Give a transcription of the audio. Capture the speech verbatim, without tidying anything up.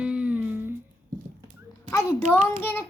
Hmm. Hadi doğum günü.